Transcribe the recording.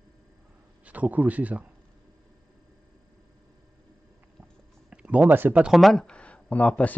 C'est trop cool aussi ça. Bon, bah c'est pas trop mal. On a passé.